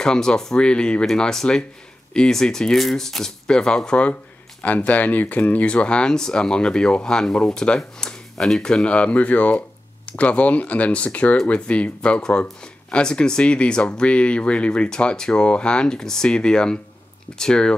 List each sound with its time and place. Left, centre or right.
0.0 s speech: centre
8.8 s speech: left